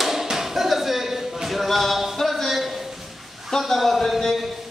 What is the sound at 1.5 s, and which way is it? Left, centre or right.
Singing, centre.